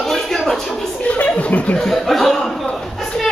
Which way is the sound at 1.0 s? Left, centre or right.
Left.